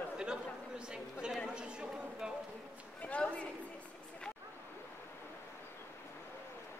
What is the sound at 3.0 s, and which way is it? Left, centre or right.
Speech, left.